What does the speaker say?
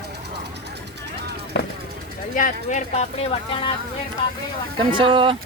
તુવેર પાપડી, વટાણા, તુવેર પાપડી. કેમ છો?